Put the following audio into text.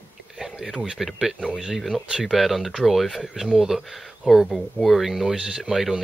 It had always been a bit noisy, but not too bad under drive. It was more the horrible whirring noises it made on